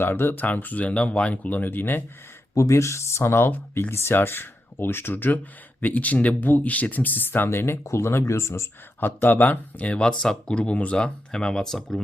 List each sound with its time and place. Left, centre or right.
0.0 s speech: left
0.4 s speech: left
2.6 s speech: left
9.0 s speech: left; by 12.0 s centre